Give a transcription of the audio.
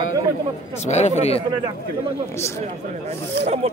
7000 ريال.